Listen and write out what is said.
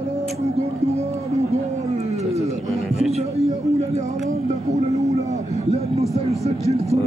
ثلاثة البنانيت. ثنائية أولى لهالاند، أقول الأولى لأنه سيسجل.